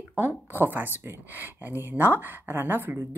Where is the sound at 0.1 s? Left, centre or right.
Right.